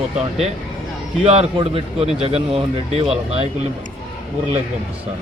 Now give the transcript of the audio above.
పోతా ఉంటే QR code పెట్టుకొని జగన్మోహన్ రెడ్డి వాళ్ళ నాయకుల్ని ఊర్లోకి పంపిస్తాడు.